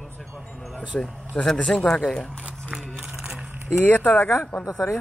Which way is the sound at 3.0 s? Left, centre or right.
Right.